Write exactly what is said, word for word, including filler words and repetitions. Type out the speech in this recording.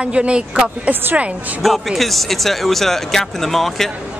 And unique coffee, strange coffee? Well, because it's a, it was a gap in the market.